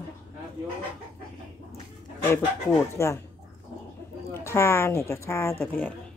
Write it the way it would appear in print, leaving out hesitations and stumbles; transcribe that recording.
ใบมะกรูดจ้ะ ข่านี่ก็ข่าจ้ะพี่